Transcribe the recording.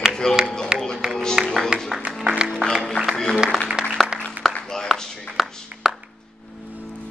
Filling of the Holy Ghost, those that have not been filled, lives changed.